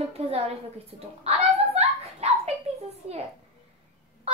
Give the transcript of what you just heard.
Ist auch nicht wirklich zu dunkel. Oh, das ist so knuffig, dieses hier.